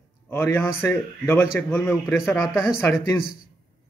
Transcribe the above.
और यहाँ से double check valve में वो प्रेशर आता है 3.5।